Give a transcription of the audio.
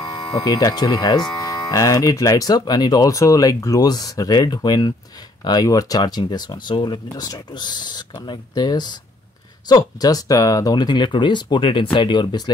Okay, it actually has, and it lights up, and it also like glows red when you are charging this one. So let me just try to connect this. So just the only thing left to do is put it inside your